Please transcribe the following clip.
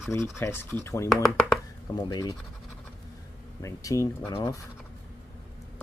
Pesky 21. Come on, baby. 19, one off.